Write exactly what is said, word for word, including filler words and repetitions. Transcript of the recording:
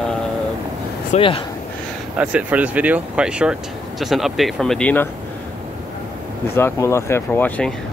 Um, so yeah, that's it for this video. Quite short, just an update from Medina. Jazakumullah khair for watching.